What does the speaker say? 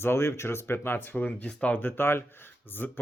Залив, через 15 хвилин дістав деталь.